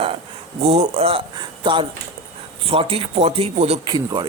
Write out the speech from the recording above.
গ্রহরা তার সঠিক পথেই প্রদক্ষিণ করে।